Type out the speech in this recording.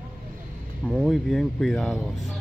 Muy bien cuidados.